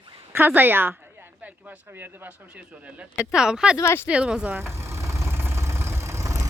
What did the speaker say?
Kaz ayağı. Yani belki başka bir yerde başka bir şey söylerler. Evet, tamam, hadi başlayalım o zaman.